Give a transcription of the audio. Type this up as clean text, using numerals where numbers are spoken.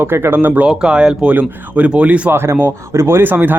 ഒക്കെ കിടന്ന് ബ്ലോക്ക് ആയാൽ പോലും ഒരു പോലീസ് വാഹനമോ ഒരു പോലീസ് സംവിധാനം.